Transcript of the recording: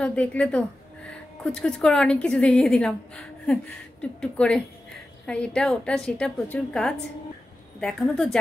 দেখলে তো খুচখুচ করে অনেক কিছু দেখিয়ে দিলাম টুকটুক করে, এটা ওটা সেটা প্রচুর কাজ দেখানো তো।